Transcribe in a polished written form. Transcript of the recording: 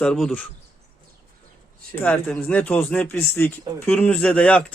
Budur. Şimdi Tertemiz. Ne toz ne pislik. Tabii. Pürmüzle de yaktık.